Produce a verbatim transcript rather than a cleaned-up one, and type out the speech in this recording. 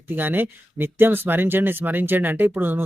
కానీ నిత్యం స్మరించండి స్మరించండి అంటే ఇప్పుడు నువ్వు.